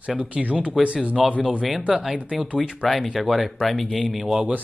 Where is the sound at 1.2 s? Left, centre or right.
Centre.